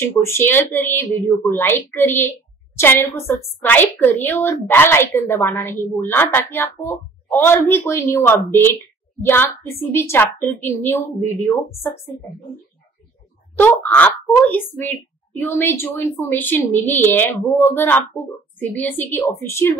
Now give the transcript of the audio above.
को शेयर करिए, वीडियो को लाइक करिए, चैनल को सब्सक्राइब करिए और बेल आइकन दबाना नहीं भूलना, ताकि आपको और भी कोई न्यू अपडेट या किसी भी चैप्टर की न्यू वीडियो सबसे पहले मिले। तो आपको इस वीडियो में जो इंफॉर्मेशन मिली है वो अगर आपको सीबीएसई की ऑफिशियल